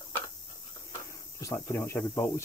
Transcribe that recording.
Just like pretty much every bolt we